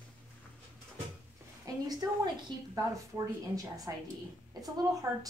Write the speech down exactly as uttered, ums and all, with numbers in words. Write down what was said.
And you still wanna keep about a forty inch S I D. It's a little hard